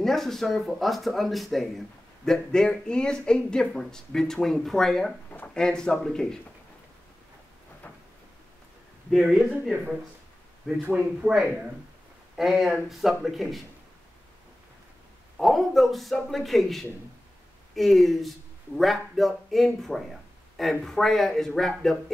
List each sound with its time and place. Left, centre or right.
0.0 s speech: centre
7.8 s a sound: left
9.1 s speech: centre
9.5 s speech: centre
11.1 s speech: centre
15.3 s speech: centre